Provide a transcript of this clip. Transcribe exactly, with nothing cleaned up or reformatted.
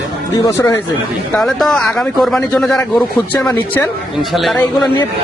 দুই বছর হয়েছে। তাহলে তো আগামী কোরবানির জন্য যারা গরু খুঁজছেন বা নিচ্ছেন, ইনশাল্লাহ। তারা এগুলো নিয়ে।